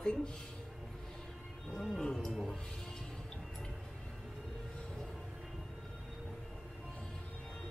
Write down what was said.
Thing.